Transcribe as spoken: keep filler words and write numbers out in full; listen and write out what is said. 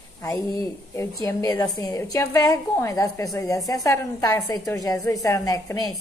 Aí eu tinha medo, assim, eu tinha vergonha das pessoas dizerem assim, a senhora não tá, aceitou Jesus, a senhora não é crente?